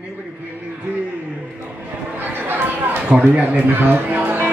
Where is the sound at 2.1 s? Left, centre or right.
Right.